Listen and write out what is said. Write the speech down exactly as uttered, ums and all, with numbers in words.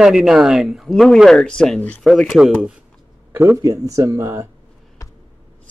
ninety-nine, Louis Erickson for the Couve. Couve getting some uh,